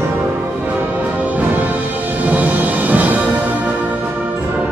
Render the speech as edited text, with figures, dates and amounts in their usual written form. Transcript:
(no speech)